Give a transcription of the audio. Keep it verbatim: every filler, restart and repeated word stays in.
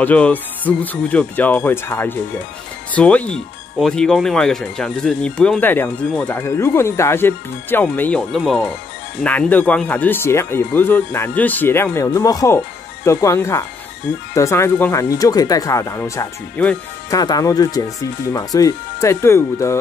就输出就比较会差一些些。所以我提供另外一个选项，就是你不用带两只莫扎特。如果你打一些比较没有那么难的关卡，就是血量也不是说难，就是血量没有那么厚的关卡，你的伤害数关卡，你就可以带卡尔达诺下去，因为卡尔达诺就是减 C D 嘛，所以在队伍的。